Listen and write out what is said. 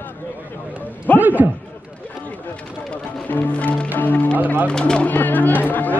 Walka!